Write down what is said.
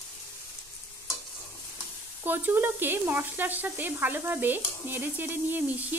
কচুগুলোকে মশলার সাথে ভালোভাবে নেড়ে চেড়ে নিয়ে মিশিয়ে।